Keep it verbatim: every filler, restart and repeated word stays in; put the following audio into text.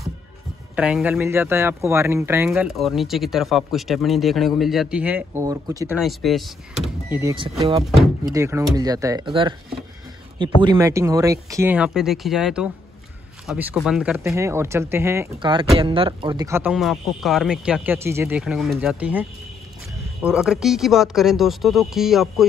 Triangle मिल जाता है आपको, वार्निंग ट्रायंगल, और नीचे की तरफ आपको स्टेपनी देखने को मिल जाती है। और कुछ इतना स्पेस ये देख सकते हो आप, ये देखने को मिल जाता है। अगर ये पूरी मैटिंग हो रखी है यहाँ पे देखी जाए तो। अब इसको बंद करते हैं और चलते हैं कार के अंदर और दिखाता हूँ मैं आपको कार में क्या क्या चीज़ें देखने को मिल जाती हैं। और अगर की की बात करें दोस्तों तो की आपको।